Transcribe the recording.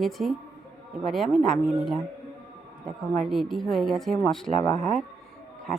দিয়েছি। এবারে আমি নামিয়ে নিলাম। দেখো আমার রেডি হয়ে গেছে মশলা বাহার।